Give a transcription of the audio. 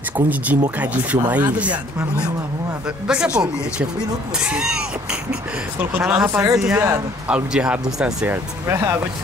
Escondidinho, mocadinho, filmar eles. Mano, vamos lá, vamos lá. Daqui a pouco. Daqui a pouco. Combinou com você. Você colocou do lado certo, viado. Algo de errado não está certo.